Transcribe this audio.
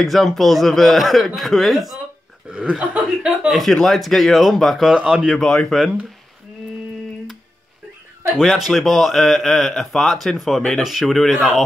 Examples of a quiz. Oh, no. If you'd like to get your own back on your boyfriend. We actually bought a fart tin for Ameenah. She was doing it that